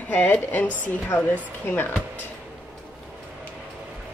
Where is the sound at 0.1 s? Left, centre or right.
Centre.